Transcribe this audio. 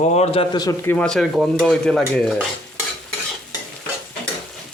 ঘর যাতে শুটকি মাছের গন্ধ হইতে লাগে।